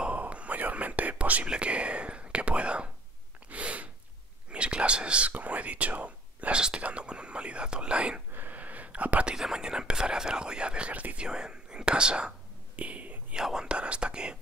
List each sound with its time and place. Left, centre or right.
0.2 s whispering: right
1.5 s speech: right
3.4 s gasp: right
4.5 s whispering: right
5.3 s speech: right
8.3 s a sound: right
8.5 s a sound: right
9.3 s speech: centre
10.9 s speech: right
11.1 s speech: right
12.7 s whispering: right
13.4 s speech: centre
13.7 s speech: right